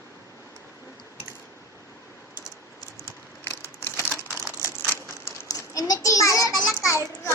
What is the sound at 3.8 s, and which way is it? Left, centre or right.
Crumpling, left.